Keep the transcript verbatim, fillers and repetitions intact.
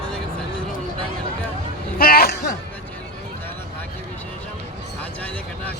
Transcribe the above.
దగ్గర సన్నిధిలో ఉంటాం కనుక ఈ చేరుకోవడం చాలా భాగ్య విశేషం. ఆచార్య కటాక్ష.